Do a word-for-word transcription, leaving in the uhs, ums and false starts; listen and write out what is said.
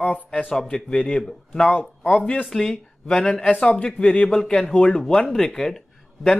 Of sObject variable. Now obviously when an sObject variable can hold one record, then